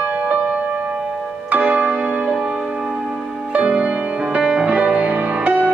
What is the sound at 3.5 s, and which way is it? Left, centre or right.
Music, right.